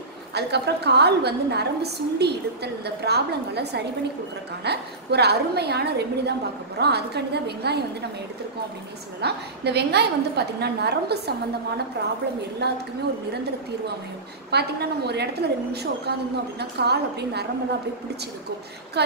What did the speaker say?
அதுக்கப்புறம் கால் வந்து நரம்பு சுண்டி இழுத்தல், இந்த ப்ராப்ளங்களை சரி பண்ணி கொடுக்குறக்கான ஒரு அருமையான ரெமெடி தான் பார்க்க போகிறோம். அதுக்காண்டி தான் வெங்காயம் வந்து நம்ம எடுத்திருக்கோம் அப்படின்னு சொல்லலாம். இந்த வெங்காயம் வந்து பார்த்திங்கன்னா நரம்பு சம்மந்தமான ப்ராப்ளம் எல்லாத்துக்குமே ஒரு நிரந்தர தீர்வு அமையும். பார்த்திங்கன்னா நம்ம ஒரு இடத்துல 2 நிமிஷம் உட்காந்துருந்தோம் அப்படின்னா கால் அப்படியே நரம்பெல்லாம் அப்படியே பிடிச்சி இழுக்கும்.